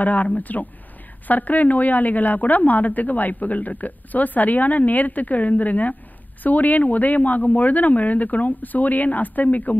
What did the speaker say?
வர ஆரம்பிச்சிடும். சர்க்கரை நோயாளிகளாக கூட மாறத்துக்கு வாய்ப்புகள் இருக்குது. ஸோ சரியான நேரத்துக்கு எழுந்துருங்க. சூரியன் உதயமாகும் பொழுது நம்ம எழுந்துக்கணும். சூரியன் அஸ்தமிக்கும்.